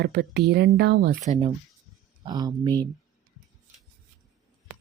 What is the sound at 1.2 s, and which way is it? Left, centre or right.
Speech, right.